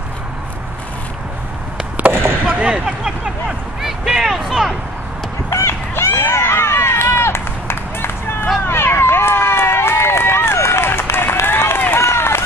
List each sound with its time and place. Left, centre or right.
2.6 s speech: right
3.0 s a sound: centre
5.7 s run: left